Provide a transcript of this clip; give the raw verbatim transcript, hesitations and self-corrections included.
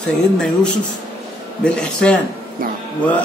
سيدنا يوسف بالإحسان. نعم.